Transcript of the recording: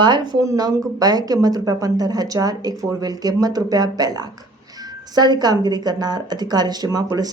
Mobile phone નંગ 2, કિંમત રૂપિયા 15,000, એક ફોર વ્હીલ કિંમત રૂપિયા 2 લાખ. સારી કામગીરી કરનાર અધિકારીશ્રીમાં પોલીસ.